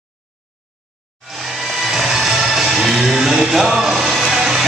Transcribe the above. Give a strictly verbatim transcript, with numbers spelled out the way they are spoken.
Here they come.